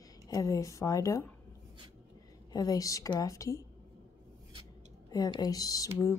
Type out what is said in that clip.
Have a Fidough. Have a Scrafty. We have a Swoop.